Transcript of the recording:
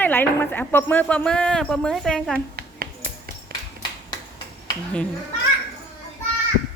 ไหลลงมาอ่ะปรบมือปรบมือปรบมือให้ตัวเองก่อน